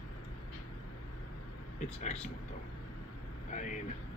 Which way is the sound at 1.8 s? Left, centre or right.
Left.